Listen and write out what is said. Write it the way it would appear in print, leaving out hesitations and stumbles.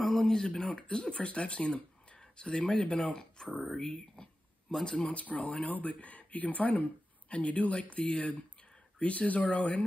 How long these have been out? This is the first I've seen them. So they might have been out for months and months for all I know, but if you can find them and you do like the Reese's or O.